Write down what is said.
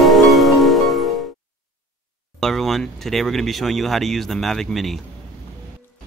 Hello everyone, today we're going to be showing you how to use the Mavic Mini.